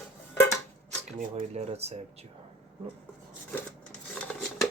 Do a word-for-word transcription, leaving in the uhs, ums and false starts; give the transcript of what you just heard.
З книгою для рецептів. Ну,